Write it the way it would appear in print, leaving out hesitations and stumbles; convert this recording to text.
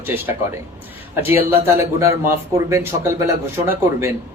চেষ্টা করে। আর যে আল্লাহ তাআলা গুনার মাফ করবেন, সকালবেলা ঘোষণা করবেন।